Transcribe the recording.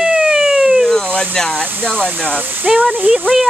No, I'm not. No, I'm not. They want to eat Leo.